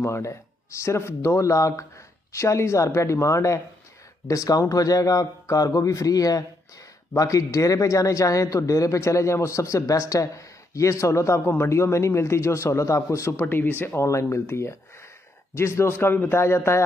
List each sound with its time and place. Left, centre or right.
0.0 s a man's voice: left